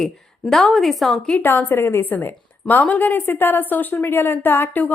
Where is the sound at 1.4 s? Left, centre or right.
Left.